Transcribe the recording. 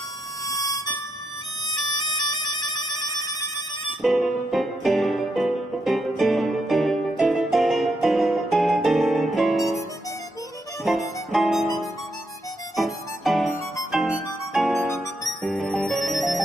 (no speech)